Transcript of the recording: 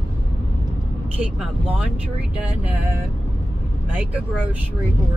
Keep my laundry done up, make a grocery order.